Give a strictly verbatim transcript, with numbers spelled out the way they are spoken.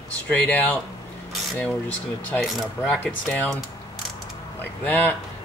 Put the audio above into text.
straight out. And then we're just gonna tighten our brackets down like that.